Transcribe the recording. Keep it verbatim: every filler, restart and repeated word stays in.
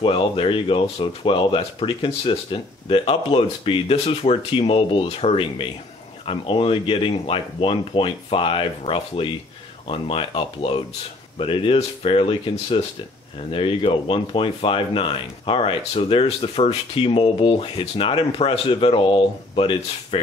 twelve, there you go, so twelve, that's pretty consistent. The upload speed, this is where T-Mobile is hurting me. I'm only getting like one point five roughly on my uploads, but it is fairly consistent. And there you go, one point five nine. All right, so there's the first T-Mobile. It's not impressive at all, but it's fair.